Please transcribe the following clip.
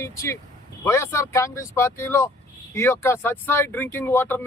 ఇచ్చి వైఎస్ఆర్ కాంగ్రెస్ పార్టీలో ఈ యొక్క సత్యసాయి డ్రింకింగ్ వాటర్.